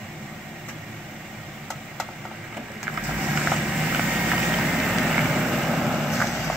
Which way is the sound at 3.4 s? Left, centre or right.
Centre.